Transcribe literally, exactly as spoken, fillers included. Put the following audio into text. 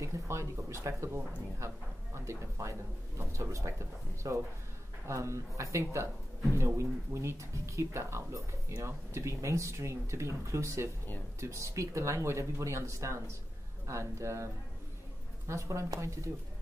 Dignified, you got respectable, and you have undignified and not so respectable. So um, I think that you know we we need to keep that outlook, you know, to be mainstream, to be inclusive, Yeah. to speak the language everybody understands, and um, that's what I'm trying to do.